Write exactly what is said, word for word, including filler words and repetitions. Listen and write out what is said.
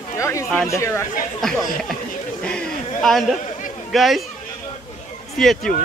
And and guys, stay tuned.